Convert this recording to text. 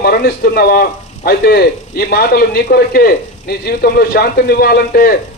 మరణిస్తున్నావా? అయితే ఈ మాటలు నీ కొరకే. నీ జీవితంలో శాంతినివ్వాలంటే.